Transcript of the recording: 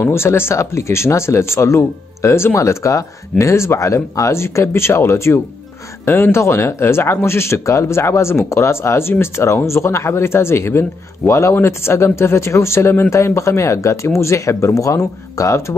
ሰለስተ ኣፕሊኬሽናት ስለ ዝጸሉ፣ እዚ ማለት ከዓ ንህዝቢ ዓለም ኣዝዩ ከቢድ ሻቕሎት እዩ። እንተኾነ እዚ ዓርሞሽሽ ትካል ብዛዕባ እዚ ምቁራፅ ኣዝዩ ምስጢራውን ዝኾነ ሓበሬታ ዘይህብን ዋላ እውን እቲ ጸገም ተፈቲሑ ስለምንታይን ብኸመይ ኣጋጢሙ ዘይሕብር ምዃኑ ካብቲ።